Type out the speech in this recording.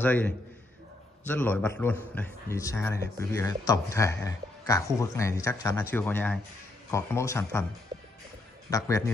Dây này rất nổi bật luôn. Đây, nhìn xa này, quý vị, tổng thể này, cả khu vực này thì chắc chắn là chưa có nhà ai có cái mẫu sản phẩm đặc biệt như.